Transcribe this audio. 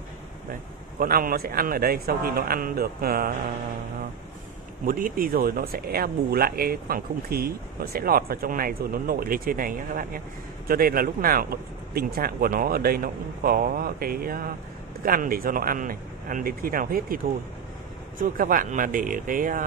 Đây, con ong nó sẽ ăn ở đây, sau khi nó ăn được một ít đi rồi nó sẽ bù lại cái khoảng không khí, nó sẽ lọt vào trong này rồi nó nổi lên trên này nhé các bạn nhé. Cho nên là lúc nào tình trạng của nó ở đây nó cũng có cái thức ăn để cho nó ăn này, ăn đến khi nào hết thì thôi. Chứ các bạn mà để cái